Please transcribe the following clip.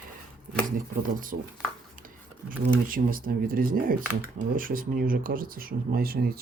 Різних продавців. Можливо, вони чимось там відрізняються, але щось мені вже кажеться, що майже.